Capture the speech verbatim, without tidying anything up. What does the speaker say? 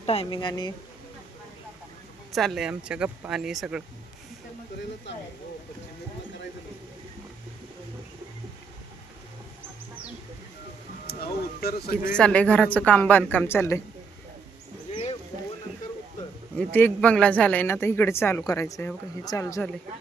Timing आणि चाललंय आमच्या गप्पा आणि सगळं. इथे चाललंय घराचं काम, बांधकाम चाललंय. इथे एक बंगला झालाय ना, तर इकडे चालू करायचं आहे. बघा, हे चालू झालंय.